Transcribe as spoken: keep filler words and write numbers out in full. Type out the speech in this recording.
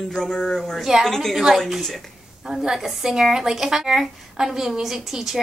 Drummer, or anything Yeah, I wanna be like- involving music. I want to be like a singer. Like if I'm, I want to be a music teacher.